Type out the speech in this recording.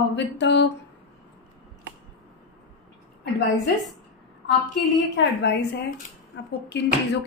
With the advices. आपके लिए क्या एडवाइस है, आपको किन चीज़ों।